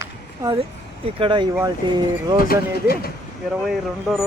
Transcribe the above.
అది ఇక్కడ ఇవాళ రోజు అనేది 22వ.